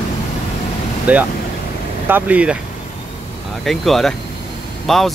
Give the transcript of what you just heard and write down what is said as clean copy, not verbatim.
Đây ạ, táp ly này, cánh cửa đây, bao.